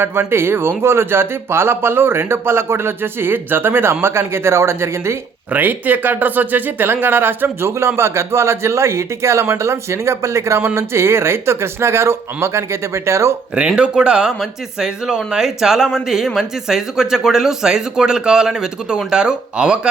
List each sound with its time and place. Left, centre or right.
0.0 s speech: right
5.5 s speech: right
10.8 s speech: right
13.7 s speech: centre